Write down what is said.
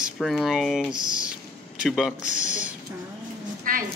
Spring rolls, $2.